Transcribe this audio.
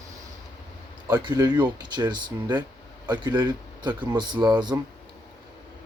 Aküleri yok içerisinde. Aküleri takılması lazım.